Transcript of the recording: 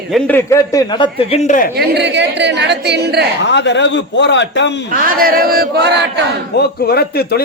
என்று கேட்டு நடத்துகின்ற என்று கேட்டு நடத்துகின்ற ஆதரவு போராட்டம். ஆதரவு போராட்டம். போக்குவரத்து தொழில்.